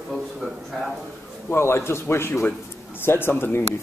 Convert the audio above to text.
Folks who have traveled. Well, I just wish you had said something to me.